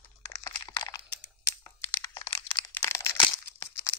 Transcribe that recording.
(no speech)